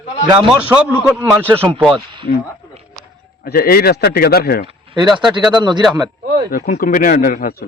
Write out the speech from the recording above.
গ্রামের সব লোক মানুষের সম্পদ। আচ্ছা, এই রাস্তার ঠিকাদার কে? এই রাস্তার ঠিকাদার নজির আহমেদ। কোন কোম্পানির আন্ডারে কাজ চলে?